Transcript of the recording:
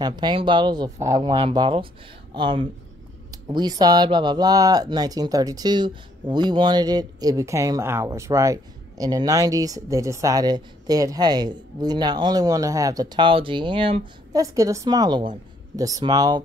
Champagne bottles or 5 wine bottles. We saw it, blah, blah, blah, 1932. We wanted it. It became ours, right? In the 90s, they decided that, hey, we not only want to have the tall GM, let's get a smaller one. The small